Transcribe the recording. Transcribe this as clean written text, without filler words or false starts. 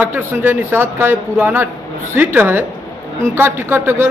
doctor Sanjay Nishad का ये पुराना सीट है, उनका टिकट अगर